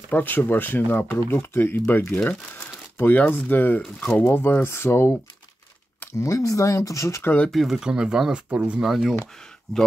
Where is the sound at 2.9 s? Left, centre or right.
Left.